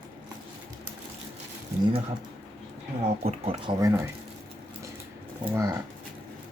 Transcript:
ทีนี้นะครับ ให้เรากดเขาไว้หน่อย เพราะว่า